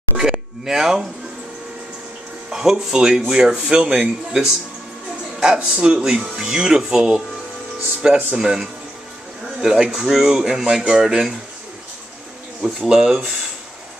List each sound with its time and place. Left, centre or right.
0.2 s a sound: centre
2.5 s speech: centre
3.9 s speech: centre
12.6 s speech: centre